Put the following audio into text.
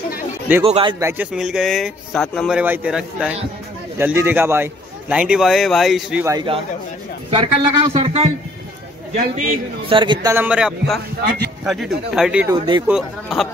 देखो guys, batches मिल गए। 7 number है भाई, तेरा कितना है? जल्दी देखा भाई। 95 है भाई श्री भाई का। सर्कल लगाओ, सर्कल जल्दी। सर, कितना नंबर है आपका? 32। 32। देखो आप।